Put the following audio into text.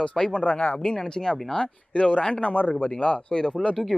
Spy பண்ணுறாங்க அப்படின்னு நினச்சிங்க அப்படின்னா இதில் ஒரு ஆண்டனா மாதிரி இருக்குது பார்த்தீங்களா? ஸோ இதை ஃபுல்லாக தூக்கி